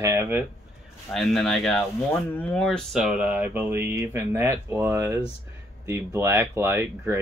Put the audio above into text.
Have it. And then I got one more soda, I believe, and that was the Blacklight